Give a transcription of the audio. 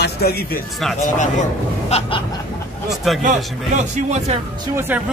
Watch Dougie Vision. It's not TV. It's Dougie Vision, baby. Look, she wants her.